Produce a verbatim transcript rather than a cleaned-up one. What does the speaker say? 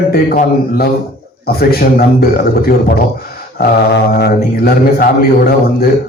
Take on love, affection, அன்பு, அதை பற்றி ஒரு படம். நீங்கள் எல்லாருமே ஃபேமிலியோட வந்து.